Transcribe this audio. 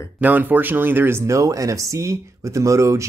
Now, unfortunately, there is no NFC with the Moto G.